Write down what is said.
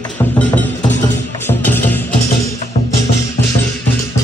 (no speech)